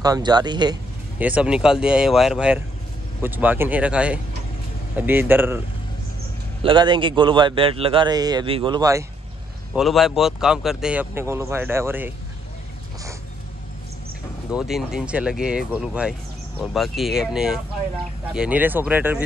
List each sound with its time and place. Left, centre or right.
0.0 s a man's voice: centre
1.2 s a man's voice: centre
6.6 s a man's voice: centre
9.8 s speech: centre
14.5 s speech: centre